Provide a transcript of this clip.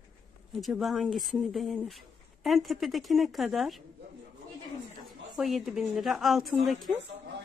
Acaba hangisini beğenir? En tepedeki ne kadar? 7000 lira. O 7000 lira. Altındaki?